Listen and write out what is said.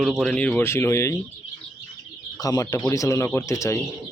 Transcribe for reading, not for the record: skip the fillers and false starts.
উপরে নির্ভরশীল হয়েই খামারটা পরিচালনা করতে চাই।